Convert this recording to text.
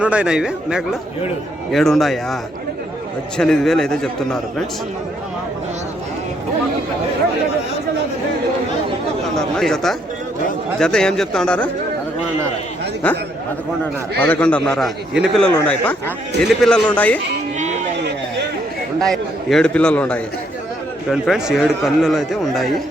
ఉన్నాయి ఇవి మేకలు? 7 ఉన్నాయా? 18,000 అయితే చెప్తున్నారు ఫ్రెండ్స్. జత జత ఏం చెప్తా ఉన్నారు? 11.5. ఎన్ని పిల్లలు ఉన్నాయి? ఎన్ని పిల్లలు ఉన్నాయి? 7 పిల్లలు ఉన్నాయి. చూడండి ఫ్రెండ్స్, 7 పిల్లలు అయితే ఉన్నాయి.